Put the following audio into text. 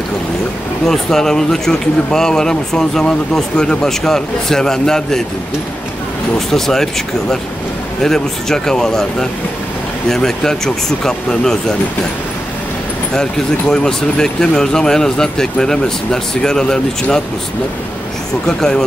Kalıyor. Dostla aramızda çok iyi bir bağ var ama son zamanda dost böyle başka sevenler de edildi. Dosta sahip çıkıyorlar. Hele bu sıcak havalarda yemekten çok su kaplarını özellikle. Herkesin koymasını beklemiyoruz ama en azından tekmelemesinler, sigaralarını içine atmasınlar. Şu sokak hayvanı.